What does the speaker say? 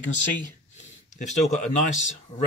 You can see they've still got a nice